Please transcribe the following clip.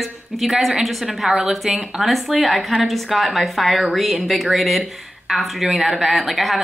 If you guys are interested in powerlifting, honestly, I kind of just got my fire reinvigorated after doing that event. Like, I haven't